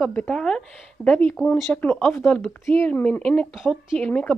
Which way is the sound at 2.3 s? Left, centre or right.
Centre.